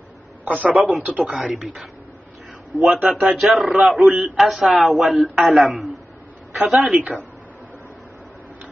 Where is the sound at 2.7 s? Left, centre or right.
Centre.